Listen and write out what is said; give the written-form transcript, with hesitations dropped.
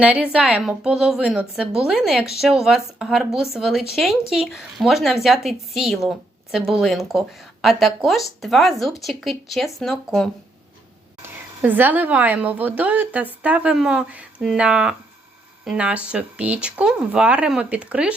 Нарізаємо половину цибулини, якщо у вас гарбуз величенький, можна взяти цілу цибулинку, а також 2 зубчики чесноку. Заливаємо водою та ставимо на нашу пічку, варимо під кришкою.